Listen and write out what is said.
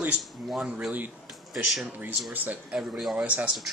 At least one really deficient resource that everybody always has to